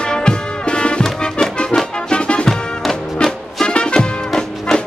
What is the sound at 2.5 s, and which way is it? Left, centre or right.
Music, centre.